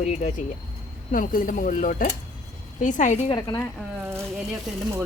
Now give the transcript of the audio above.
ഇടുക ചെയ്യുക. നമുക്കിതിന്റെ മുകളിലോട്ട് ഈ സൈഡിൽ കിടക്കണ ഇലയൊക്കെ ഇതിന്റെ മുകളിൽ.